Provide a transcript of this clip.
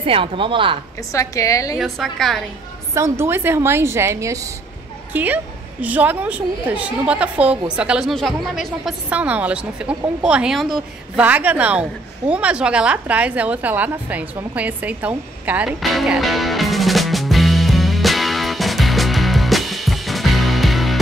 Apresenta, vamos lá. Eu sou a Kelly. E eu sou a Karen. São duas irmãs gêmeas que jogam juntas no Botafogo. Só que elas não jogam na mesma posição, não. Elas não ficam concorrendo vaga, não. Uma joga lá atrás e a outra lá na frente. Vamos conhecer, então, Karen e Kellen.